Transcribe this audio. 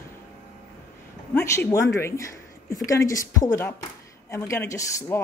I'm actually wondering if we're going to just pull it up and we're going to just